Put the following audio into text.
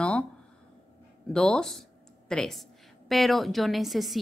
2, 3. Pero yo necesito